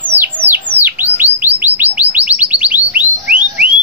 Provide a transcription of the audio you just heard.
(no speech)